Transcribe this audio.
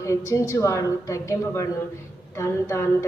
హెచ్చించువాడు తగ్గింపబడును, తను తాను.